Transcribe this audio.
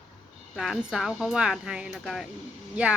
หลานสาวเขาวาดให้แล้วก็ย่า